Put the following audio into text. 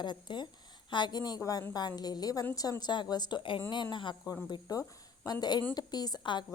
ಬರುತ್ತೆ. ಹಾಗೆಯೇ ಈಗ ಒಂದು ಬಾಣಲಿಯಲ್ಲಿ 1 ಚಮಚ ಆಗುವಷ್ಟು ಎಣ್ಣೆಯನ್ನು ಹಾಕ್ಕೊಂಡ್ಬಿಟ್ಟು ಒಂದು 8 ಪೀಸ್ ಆಗುವ.